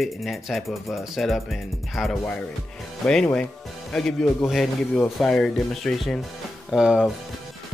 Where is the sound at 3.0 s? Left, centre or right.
Centre.